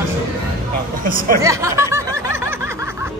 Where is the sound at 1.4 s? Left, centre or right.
Centre.